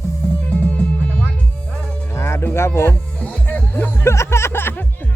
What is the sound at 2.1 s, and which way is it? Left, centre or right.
Music, left.